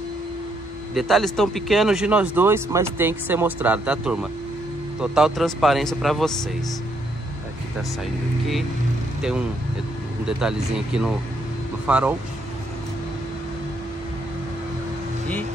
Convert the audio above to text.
Detalhes tão pequenos de nós dois, mas tem que ser mostrado, tá, turma? Total transparência pra vocês. Aqui tá saindo aqui. Tem um detalhezinho aqui no farol. E